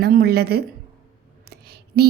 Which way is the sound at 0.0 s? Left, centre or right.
Right.